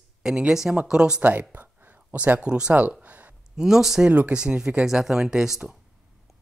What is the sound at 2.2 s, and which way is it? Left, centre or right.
Speech, right.